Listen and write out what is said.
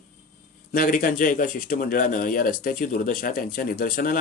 नागरिकांच्या एका शिष्टमंडळानं या रस्त्याची दुर्दशा त्यांच्या निदर्शनाला.